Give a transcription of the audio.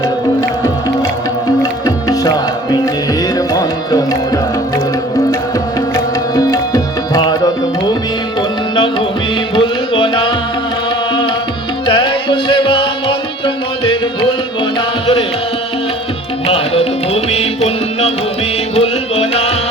স্বামীজির মন্ত্র মোরা ভুলব না। ভারত ভূমি পুণ্যভূমি ভুলব না, ত্যাগ সেবা মন্ত্র মোদের ভুলব না। জোরে। ভারত ভূমি পুণ্যভূমি ভুলব না।